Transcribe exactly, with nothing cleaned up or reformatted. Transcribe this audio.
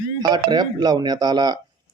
हा ट्रॅप लावण्यात आला.